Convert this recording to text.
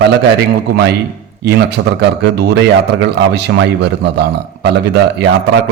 പല കാര്യങ്ങൾക്കുമായി ഈ നക്ഷത്രക്കാർക്ക് ദൂരയാത്രകൾ ആവശ്യമായി വരുന്നതാണ്. പലവിധ യാത്രാ.